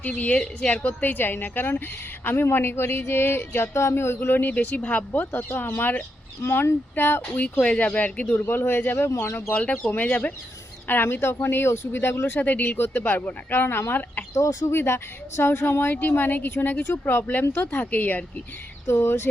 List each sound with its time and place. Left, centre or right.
0.0 s speech: left
0.9 s speech: left
7.6 s speech: centre
8.3 s speech: left
9.0 s speech: left
9.5 s speech: left
12.3 s speech: left
18.9 s speech: left